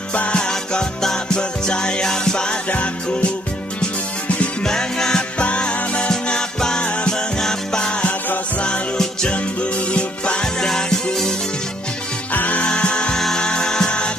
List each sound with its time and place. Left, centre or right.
0.1 s music: left
4.6 s music: centre
12.3 s music: left
12.6 s music: centre